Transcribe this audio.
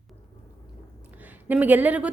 ನಿಮಗೆಲ್ಲರಿಗೂ.